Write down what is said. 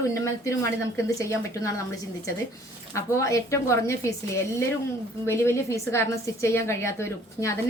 ഉന്നമനത്തിനും വേണ്ടി നമുക്ക് എന്ത് ചെയ്യാൻ പറ്റുമെന്നാണ് നമ്മൾ ചിന്തിച്ചത്. അപ്പോൾ ഏറ്റവും കുറഞ്ഞ ഫീസിൽ എല്ലാവരും വലിയ വലിയ ഫീസ് കാരണം സ്റ്റിച്ച് ചെയ്യാൻ കഴിയാത്തവരും ഞാൻ അതന്നെ.